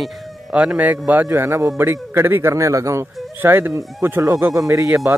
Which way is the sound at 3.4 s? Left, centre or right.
Right.